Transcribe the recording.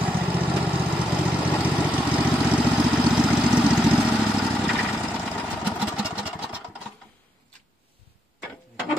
(no speech)